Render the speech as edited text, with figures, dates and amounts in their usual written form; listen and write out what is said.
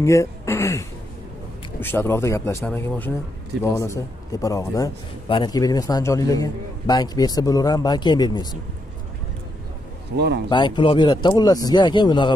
Bunga 3 ta atrofida gaplashilami aka mashina? Xudo xohlasa, teparog'ida. Variantga bermaysizmi andijonliklarga? Bank bersa bo'laveradi, bankka ham bermaysiz. Qilaveramiz. Bank pul olib beradida, xullas sizga aka bunaqa.